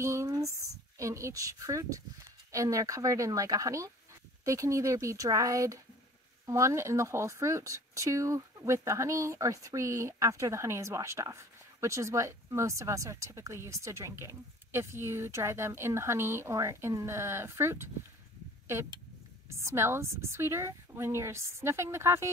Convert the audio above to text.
Beans in each fruit, and they're covered in like a honey. They can either be dried, one in the whole fruit, two with the honey, or three after the honey is washed off, which is what most of us are typically used to drinking. If you dry them in the honey or in the fruit, it smells sweeter when you're sniffing the coffee.